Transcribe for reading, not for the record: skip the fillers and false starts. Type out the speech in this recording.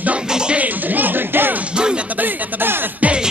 Don't be scared, use the game.